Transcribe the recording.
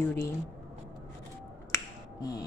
Beauty.